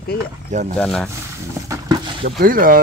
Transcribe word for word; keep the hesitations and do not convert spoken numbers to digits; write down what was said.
Ký. Trên Trên nè. Chục ký là.